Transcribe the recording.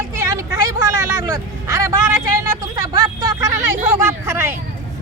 की आम्ही काही बोलायला लागलो. अरे बाराच्या ना तुमचा बाप तो खरा नाही, हो बाप खरा आहे.